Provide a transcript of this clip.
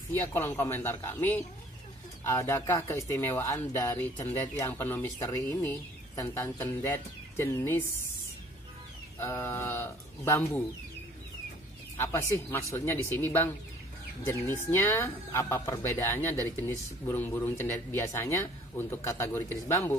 Via kolom komentar kami, adakah keistimewaan dari cendet yang penuh misteri ini tentang cendet jenis bambu? Apa sih maksudnya di sini, Bang? Jenisnya apa perbedaannya dari jenis burung-burung cendet biasanya untuk kategori jenis bambu?